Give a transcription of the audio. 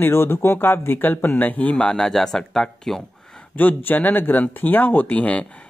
निरोधकों का विकल्प नहीं माना जा सकता, क्यों? जो जनन ग्रंथियां होती हैं।